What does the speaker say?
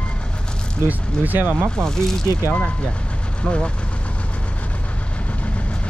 Lùi xe vào móc vào cái kia kéo ra. Dạ. Móc vào.